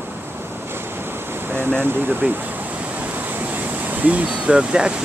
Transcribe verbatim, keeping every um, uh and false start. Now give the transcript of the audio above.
Fernandina Beach, east of Jackson.